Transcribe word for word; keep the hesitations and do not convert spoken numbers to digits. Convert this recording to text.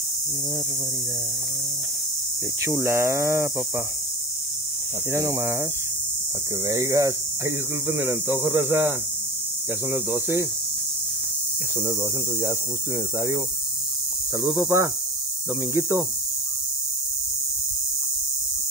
Qué barbaridad. Qué chulada, papá. Mira nomás. Para que veas. Ay, disculpen el antojo, raza. Ya son las doce. Ya son las doce, entonces ya es justo y necesario. Salud, papá. Dominguito.